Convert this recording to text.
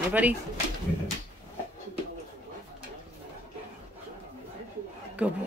Anybody? Good boy.